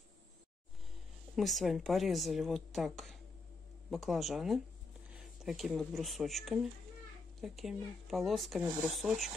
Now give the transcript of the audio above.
Мы с вами порезали вот так баклажаны, такими вот брусочками, такими полосками, брусочками.